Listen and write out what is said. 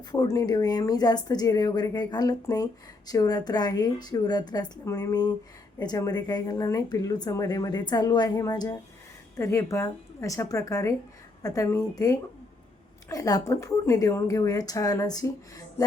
फोडणी देऊया. मी जास्त जिरे वगैरे काही घालत नाही, शिवरात्र आहे, शिवरात्र असल्यामुळे मी याच्यामध्ये काही घालणार नाही. पिल्लूचं मध्ये मध्ये चालू आहे माझ्या. तर हे पहा, अशा प्रकारे आता मी इथे याला आपण फोडणी देऊन घेऊया छान अशी.